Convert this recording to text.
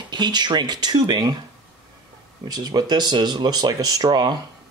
Heatshrink tubing, which is what this is. It looks like a straw.